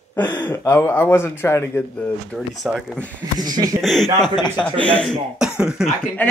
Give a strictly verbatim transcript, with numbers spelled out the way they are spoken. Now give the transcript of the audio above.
I, I wasn't trying to get the dirty sock. It did not produce a turd that small. I can.